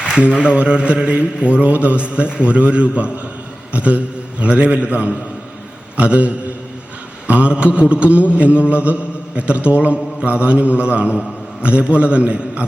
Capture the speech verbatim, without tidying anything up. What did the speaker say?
നിങ്ങളുടെ ഓരോരുത്തരുടെയും ഓരോ ദിവസത്തെ ഓരോ രൂപ, അത് വളരെ വലുതാണ്. അത് ആർക്ക് കൊടുക്കുന്നു എന്നുള്ളത് എത്രത്തോളം പ്രാധാന്യമുള്ളതാണോ, അതേപോലെ തന്നെ.